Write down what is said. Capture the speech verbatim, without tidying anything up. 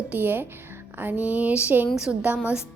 होती आहे आणि शेंगसुद्धा मस्त.